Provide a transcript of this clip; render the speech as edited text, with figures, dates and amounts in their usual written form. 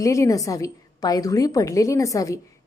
नसावी, पायधुळी पडलेली नसावी.